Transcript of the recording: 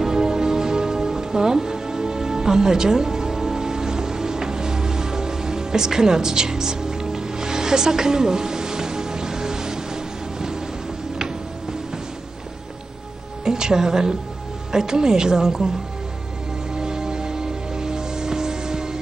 Մամ։ Աննա ջան, էս քնած չես։ Հեսա քնում եմ։ Ինչ ա եղել, այդ ում էիր զանգում։